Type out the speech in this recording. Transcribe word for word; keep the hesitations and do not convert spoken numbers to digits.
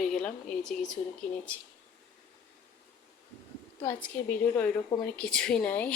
গেলাম, এই যে কিছু কিনেছি। তো আজকের ভিডিওটা ওই রকমের কিছুই নাই।